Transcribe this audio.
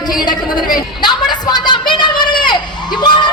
കീഴടക്കുന്നതിന് വേണ്ടി നമ്മുടെ സ്വന്തം മിന്നൽ മുരളി.